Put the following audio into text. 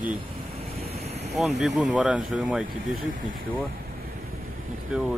Он бегун в оранжевой майке бежит, ничего. Никто его